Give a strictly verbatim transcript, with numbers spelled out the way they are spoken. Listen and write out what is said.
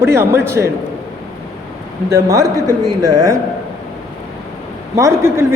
அமல் செய்யணும். இந்த மார்க்க கல்வியில் மார்க்க கல்வி.